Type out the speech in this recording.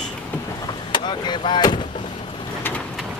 Okay, bye.